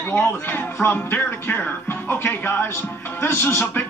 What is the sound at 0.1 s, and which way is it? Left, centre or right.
Speech, left.